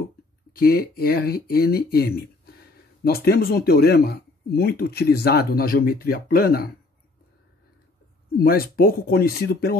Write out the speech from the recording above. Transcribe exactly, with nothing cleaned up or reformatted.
Q R N M. Nós temos um teorema muito utilizado na geometria plana, mas pouco conhecido pelo